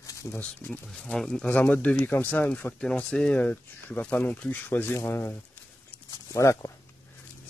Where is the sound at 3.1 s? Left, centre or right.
Centre.